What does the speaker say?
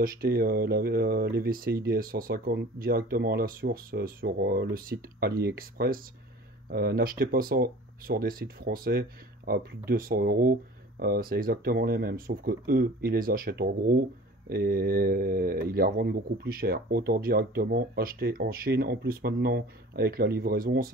Acheter les VCI DS150 directement à la source sur le site AliExpress. N'achetez pas ça sur des sites français à plus de 200 euros. C'est exactement les mêmes, sauf que eux, ils les achètent en gros et ils les revendent beaucoup plus cher. Autant directement acheter en Chine. En plus maintenant, avec la livraison,